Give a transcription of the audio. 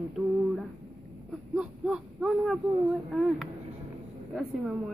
Aventura. No, no, no, no me puedo mover. Ah, casi me muero.